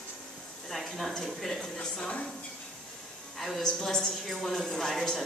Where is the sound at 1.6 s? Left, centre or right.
Left.